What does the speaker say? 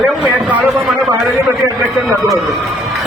હું મેથ્સ વાળો, પણ મને બાયોલોજી પ્રત્યે એટ્રેક્શન થતું હતું.